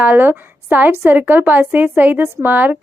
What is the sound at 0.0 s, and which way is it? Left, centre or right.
A woman's voice, right.